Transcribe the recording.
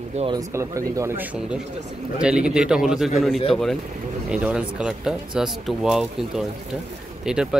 Orange কালারটা কিন্তু অনেক সুন্দর, চাইলে কিন্তু এটা হলুদের জন্য নিতে পারেন। এই যে অরেঞ্জ কালারটা জাস্ট ওয়াও কিন্তু অরেঞ্জটা। তো এটার প্রাইস।